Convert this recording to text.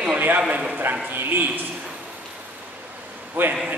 Le habla y los tranquiliza. Bueno,